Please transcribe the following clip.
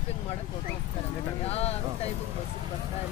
ಮಾಡಕ್ಕೆ ಹೊರಟೋಗ್ತಾರೆ. ಯಾರು ಟೈಮಿಗೆ ಬಸ್ಸಿಗೆ ಬರ್ತಾ ಇಲ್ಲ.